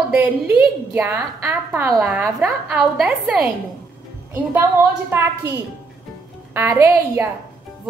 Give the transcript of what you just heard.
Poder ligar a palavra ao desenho. Então, onde está aqui areia,